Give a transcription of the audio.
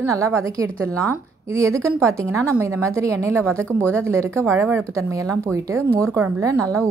நல்லா வதக்கி எடுத்துடலாம். இது எதுக்குன்னு பார்த்தீங்கன்னா, நம்ம இந்த மாதிரி எண்ணெயில் வதக்கும் போது அதில் இருக்க வழவழப்பு தன்மையெல்லாம் போயிட்டு மோர் குழம்புல நல்லா